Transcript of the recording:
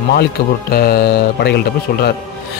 மாலிக் கபூர்கிட்ட படைகள்கிட்ட போய் சொல்கிறார்.